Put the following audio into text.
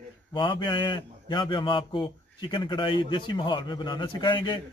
वहाँ पे आए हैं। यहाँ पे हम आपको चिकन कढ़ाई देसी माहौल में बनाना सिखाएंगे।